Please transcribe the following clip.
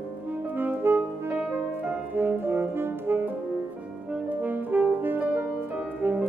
(no speech)